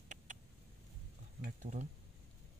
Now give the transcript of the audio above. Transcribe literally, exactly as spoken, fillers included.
Naik turun.